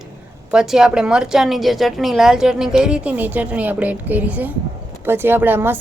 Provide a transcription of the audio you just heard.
પછી આપણે મરચાંની જે ચટણી, લાલ ચટણી કરી હતી ને, એ ચટણી આપણે એડ કરી છે. પછી આપણે આ.